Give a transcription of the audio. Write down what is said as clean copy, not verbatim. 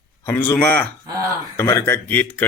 સમજુમાં, તમારે કઈક ગીત.